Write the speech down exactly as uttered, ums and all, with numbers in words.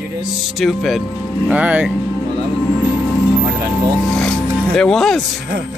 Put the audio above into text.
Stupid. All right. Well, that was uneventful. It was.